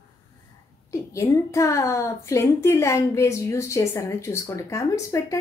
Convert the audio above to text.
ఎంత ఫ్లెంతీ language use చేశారనేది చూసుకోండి. కామెంట్స్ పెట్టండి.